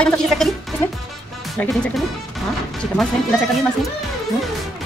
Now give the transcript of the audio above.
सब चीज़ें सेट करिए इसमें, राइट सेट करिए। हाँ ठीक है, मंथ नेम सीधा सेट करिए, मंथ नेम।